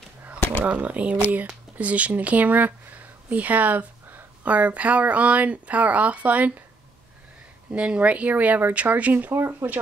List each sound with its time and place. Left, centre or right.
0.7 s speech: right
7.7 s speech: centre